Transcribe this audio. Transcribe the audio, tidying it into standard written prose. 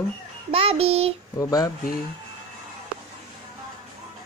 Babi. Oh, babi.